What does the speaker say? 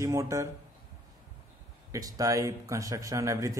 Motor, its type, construction, everything.